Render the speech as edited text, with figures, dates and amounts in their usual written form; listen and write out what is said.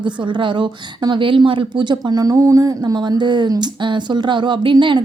சொல்கிறாரோ, நம்ம வேல்மாறல் பூஜை பண்ணணும்னு நம்ம வந்து சொல்கிறாரோ அப்படின்னு தான் எனக்கு.